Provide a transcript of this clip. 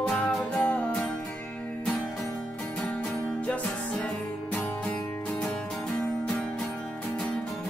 I love you just the same.